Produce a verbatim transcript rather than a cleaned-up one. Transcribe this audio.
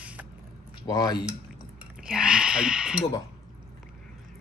와, 이, 야. 이 갈비 큰 거 봐.